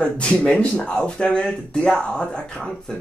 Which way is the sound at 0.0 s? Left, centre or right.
Left.